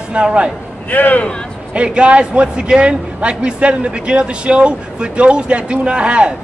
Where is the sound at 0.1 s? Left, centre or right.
Right.